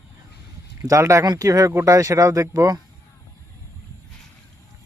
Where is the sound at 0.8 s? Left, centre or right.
Right.